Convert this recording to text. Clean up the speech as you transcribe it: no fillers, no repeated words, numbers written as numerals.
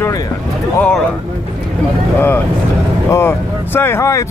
Junior. All right. Say hi.